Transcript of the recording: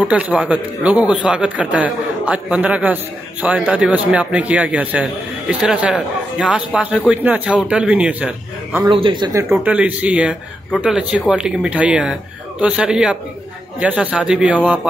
Total स्वागत, लोगों को स्वागत करता है। आज 15 अगस्त स्वाधीनता दिवस में आपने किया गया सर। इस तरह सर यहाँ आसपास में कोई इतना अच्छा होटल भी नहीं है सर। हम लोग देख सकते हैं टोटल एसी है, टोटल अच्छी क्वालिटी की मिठाइयाँ हैं। तो सर ये आप जैसा शादी ब्याह हुआ।